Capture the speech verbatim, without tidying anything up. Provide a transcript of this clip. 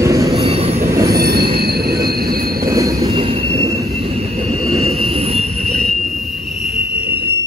(no speech)